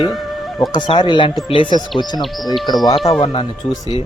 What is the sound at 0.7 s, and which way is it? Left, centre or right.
Speech, centre.